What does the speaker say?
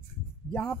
यहाँ।